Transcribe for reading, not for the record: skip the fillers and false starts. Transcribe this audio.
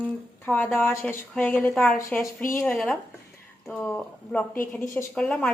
খাওয়া দাওয়া শেষ হয়ে গেলে তো আর শেষ, ফ্রি হয়ে গেলাম। তো ব্লগটি এখানেই শেষ করলাম। আর